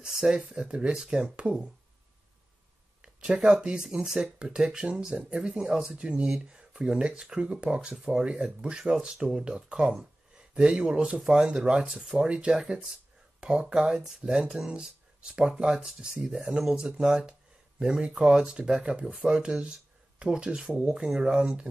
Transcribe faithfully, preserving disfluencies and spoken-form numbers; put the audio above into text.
Safe at the rest camp pool. Check out these insect protections and everything else that you need for your next Kruger Park safari at bushveld store dot com. There you will also find the right safari jackets, park guides, lanterns, spotlights to see the animals at night, memory cards to back up your photos, torches for walking around.